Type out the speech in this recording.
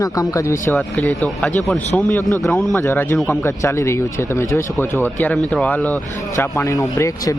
કામકાજ વિશે વાત કરીએ તો આજે પણ સોમયજ્ઞ ગ્રાઉન્ડમાં જ હરાજીનું કામકાજ ચાલી રહ્યું છે. તમે જોઈ શકો છો, અત્યારે મિત્રો હાલ ચા પાણીનો બ્રેક છે.